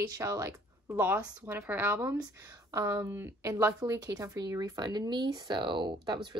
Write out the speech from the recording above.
DHL like lost one of her albums, and luckily Ktown4u refunded me, so that was really